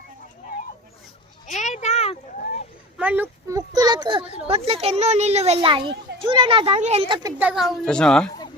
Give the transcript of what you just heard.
మన ముక్కులకు మొట్లకు ఎన్నో నీళ్లు వెళ్ళాలి. చూడండి, ఆ గంగ ఎంత పెద్దగా ఉంది. చూసినావా?